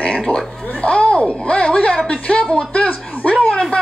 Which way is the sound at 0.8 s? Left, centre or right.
Left.